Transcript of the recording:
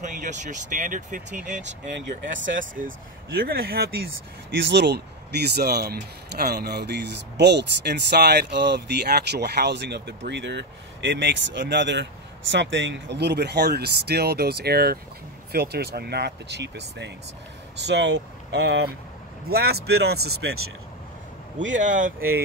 Between just your standard 15-inch and your SS is you're gonna have these little, I don't know, these bolts inside of the actual housing of the breather. It makes another something a little bit harder to steal. Those air filters are not the cheapest things. So last bit on suspension. We have a